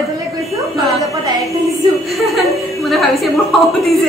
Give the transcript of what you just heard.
কলেজলৈ গৈছো, কলেজৰ পৰা ডাইৰেক্ট আহিছো। মানে ভাবিছে মোৰ খং উঠিছে।